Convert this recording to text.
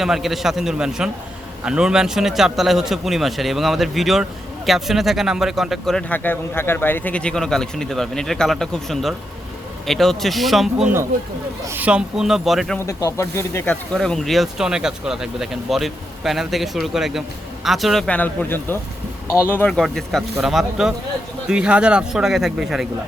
মার্কেটের সাথে নূর ম্যানশন, আর নূর ম্যানশনের চারতলায় হচ্ছে পূর্ণিমা শাড়ি। এবং আমাদের ভিডিওর ক্যাপশনে থাকা নাম্বারে কন্ট্যাক্ট করে ঢাকা এবং ঢাকার বাইরে থেকে যে কোনো কালেকশন নিতে পারবেন। এটার কালারটা খুব সুন্দর। এটা হচ্ছে সম্পূর্ণ সম্পূর্ণ বডিটার মধ্যে কপার জরি দিয়ে কাজ করে এবং রিয়েল স্টোনে কাজ করা থাকবে। দেখেন, বডির প্যানেল থেকে শুরু করে একদম আঁচলের প্যানেল পর্যন্ত all over gorgeous কাজ করা। মাত্র 2800 টাকায় থাকবে এই শাড়িগুলো।